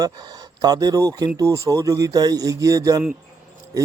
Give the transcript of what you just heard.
তাদেরও কিন্তু সহযোগিতায় এগিয়ে যান। এই।